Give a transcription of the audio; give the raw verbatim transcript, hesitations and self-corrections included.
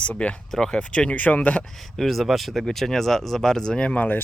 Sobie trochę w cieniu siądę. Już zobaczcie, tego cienia za, za bardzo nie ma, ale